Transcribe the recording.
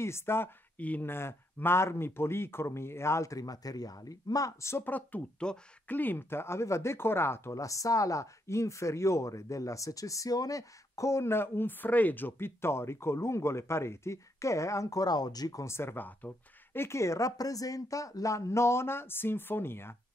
In marmi policromi e altri materiali, ma soprattutto Klimt aveva decorato la sala inferiore della Secessione con un fregio pittorico lungo le pareti che è ancora oggi conservato e che rappresenta la nona sinfonia.